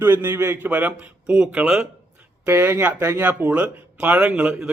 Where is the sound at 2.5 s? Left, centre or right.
Right.